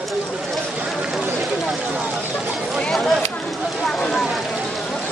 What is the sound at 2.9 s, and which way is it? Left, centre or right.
A woman's voice, centre.